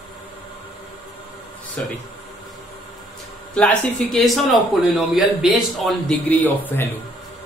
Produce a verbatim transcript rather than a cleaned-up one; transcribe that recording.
Sorry, classification of polynomial based on degree of value.